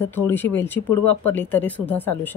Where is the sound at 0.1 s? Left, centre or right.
Centre.